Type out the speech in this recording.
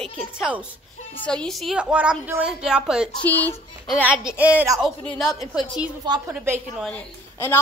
Bacon toast. So you see what I'm doing? Then I put cheese, and at the end I open it up and put cheese before I put a bacon on it. And I